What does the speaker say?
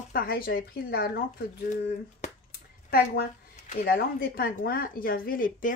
Pareil, j'avais pris la lampe de pingouin. Et la lampe des pingouins, il y avait les